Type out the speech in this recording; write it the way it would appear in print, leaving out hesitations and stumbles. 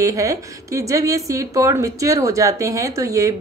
है कि जब ये seed pod mature हो जाते हैं तो ये